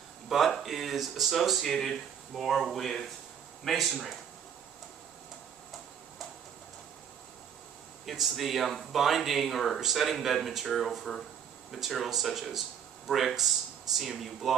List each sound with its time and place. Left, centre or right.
0.5 s speech: centre
8.0 s speech: centre